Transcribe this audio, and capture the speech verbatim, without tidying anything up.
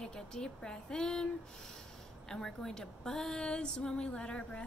Take a deep breath in, and we're going to buzz when we let our breath.